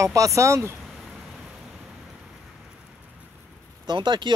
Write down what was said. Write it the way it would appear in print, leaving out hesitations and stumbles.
Passando. Então tá aqui,